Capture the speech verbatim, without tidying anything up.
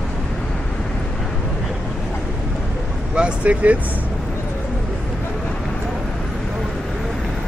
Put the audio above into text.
Last tickets.